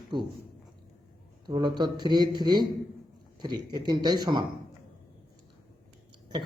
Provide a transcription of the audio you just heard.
2। তো বলতো 3 3 3, এই তিনটাই সমান।